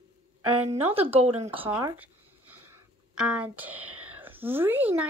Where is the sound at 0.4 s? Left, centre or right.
Right.